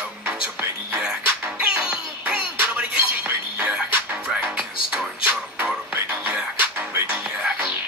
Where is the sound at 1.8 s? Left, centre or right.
Centre.